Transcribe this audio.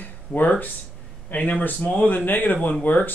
Works. Any number smaller than negative 1 works.